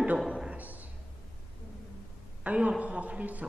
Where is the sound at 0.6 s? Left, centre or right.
Right.